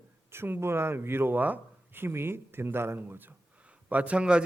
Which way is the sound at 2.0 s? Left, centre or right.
Right.